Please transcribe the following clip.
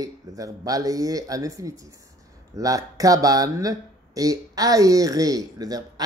Le verbe balayer à l'infinitif. La cabane est aérée. Le verbe.